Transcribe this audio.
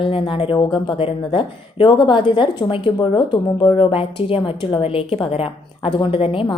നിന്നാണ് രോഗം പകരുന്നത്. രോഗബാധിതർ ചുമയ്ക്കുമ്പോഴോ തുമ്മുമ്പോഴോ ബാക്ടീരിയ മറ്റുള്ളവരിലേക്ക് പകരാം. അതുകൊണ്ട് തന്നെ.